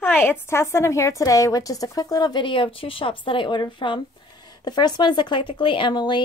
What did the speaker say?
Hi, it's Tess and I'm here today with just a quick little video of two shops that I ordered from. The first one is Eclectically Emily.